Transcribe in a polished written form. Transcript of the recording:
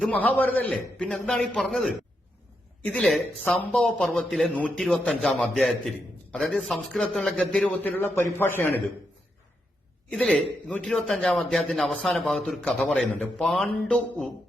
ഇത് മഹാഭാരതല്ലേ, പിന്നെ എന്താണ് ഈ പറഞ്ഞത്? ഇതിലെ സംഭവ പർവ്വത്തിലെ 125-ാം അധ്യായത്തിൽ, അതായത് സംസ്കൃതത്തിലുള്ള ഗദ്യരൂപത്തിലുള്ള പരിഭാഷയാണിത്. ഇതിലെ 125-ാം അധ്യായത്തിന്റെ അവസാന ഭാഗത്തൊരു കഥ പറയുന്നുണ്ട്. പാണ്ഡു